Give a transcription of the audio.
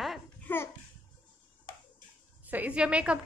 So is your makeup